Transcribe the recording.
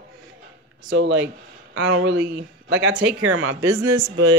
So like, I don't really, like, I take care of my business, but